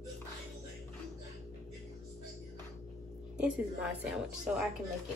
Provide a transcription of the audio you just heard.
This is my sandwich, so I can make it.